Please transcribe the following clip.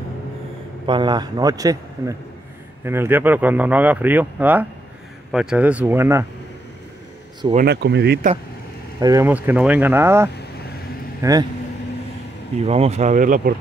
Para la noche, en el día, pero cuando no haga frío, ¿verdad? Para echarse su buena comidita. Ahí vemos que no venga nada, ¿eh? Y vamos a ver la oportunidad.